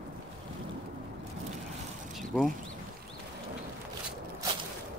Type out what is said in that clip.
자, 마치고.